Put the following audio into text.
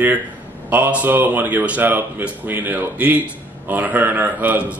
Here. Also, I want to give a shout out to Miss Queenelle Eats on her and her husband's